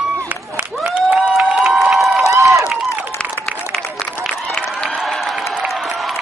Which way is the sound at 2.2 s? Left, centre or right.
Right.